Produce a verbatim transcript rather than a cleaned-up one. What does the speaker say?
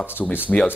Wachstum ist mehr als